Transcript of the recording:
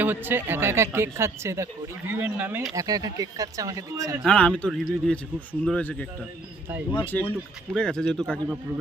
হচ্ছে একা একা কেক খাচ্ছে, দেখো রিভিউ এর নামে একা একা কেক খাচ্ছে, আমাকে দিচ্ছে না। না না, আমি তো রিভিউ দিয়েছি, খুব সুন্দর হয়েছে কেকটা। তাই? নিচে একটু পুড়ে গেছে যেহেতু কাকিমা।